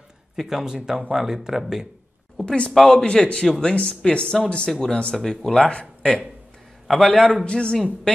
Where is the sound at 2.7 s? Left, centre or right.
Centre.